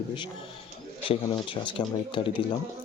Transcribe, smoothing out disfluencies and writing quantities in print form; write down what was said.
পরিবেশ। সেখানে হচ্ছে আজকে আমরা ইফতারি দিলাম।